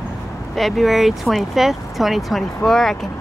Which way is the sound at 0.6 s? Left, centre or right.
Centre.